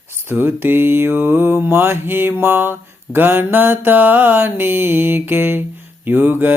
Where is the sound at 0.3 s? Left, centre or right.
Right.